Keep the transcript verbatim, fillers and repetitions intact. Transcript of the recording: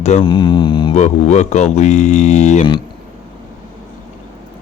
വഹുവ കളീം.